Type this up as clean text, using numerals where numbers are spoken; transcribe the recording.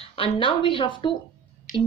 And now we have to